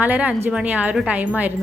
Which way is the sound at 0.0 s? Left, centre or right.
Right.